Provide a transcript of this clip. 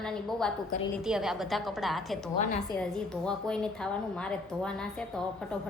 બહુ વાતો કરી લીધી. હવે આ બધા કપડાં હાથે ધોવાના છે, હજી ધોવા કોઈ નહીં થવાનું, મારે જ ધોવાના છે. તો ફટોફટ.